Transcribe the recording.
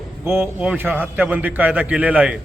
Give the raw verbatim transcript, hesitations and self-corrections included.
गोवंश हत्याबंदी कायदा केलेला आहे.